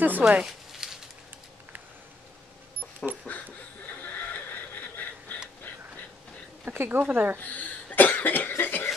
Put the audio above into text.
This way. Okay, go over there.